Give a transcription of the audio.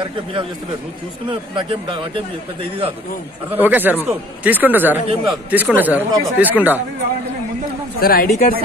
Correct behave చేస్తలేరు. నువ్వు చూసుకునే నాకేం పెద్ద ఇది కాదు. ఓకే సార్, తీసుకుంటా సార్, తీసుకుంటా సార్, తీసుకుంటా. Sir ID card.